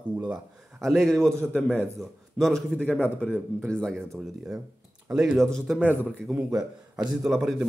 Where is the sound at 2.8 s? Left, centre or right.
Left.